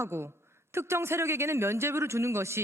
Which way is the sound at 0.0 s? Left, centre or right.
Right.